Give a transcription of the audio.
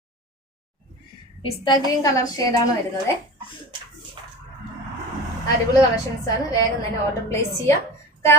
പിസ്ത green colour ഷെയ്ഡാണ് വരുന്നത്. അടിപൊളി കളക്ഷൻസ് ആണ്. വേഗം തന്നെ ഓർഡർ പ്ലേസ് ചെയ്യുക.